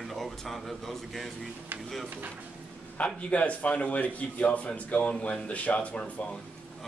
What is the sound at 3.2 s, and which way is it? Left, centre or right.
A man's voice, left.